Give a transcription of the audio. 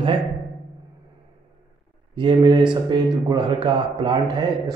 है। ये मेरे सफ़ेद गुड़हल का प्लांट है।